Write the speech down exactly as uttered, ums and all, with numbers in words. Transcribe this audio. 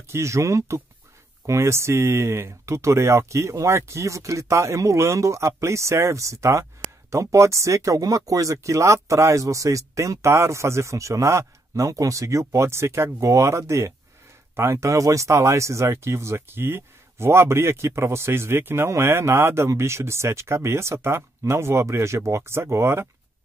Aqui junto com esse tutorial aqui, um arquivo que ele está emulando a Play Service, tá? Então pode ser que alguma coisa que lá atrás vocês tentaram fazer funcionar, não conseguiu, pode ser que agora dê, tá? Então eu vou instalar esses arquivos aqui, vou abrir aqui para vocês verem que não é nada um bicho de sete cabeças, tá? Não vou abrir a G-Box agora.